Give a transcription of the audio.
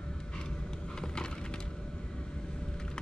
(no speech)